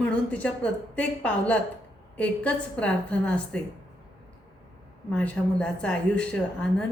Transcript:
म्हणून तिच्या प्रत्येक पावलात एकच प्रार्थना असते, माझ्या मुलाचं आयुष्य आनंद.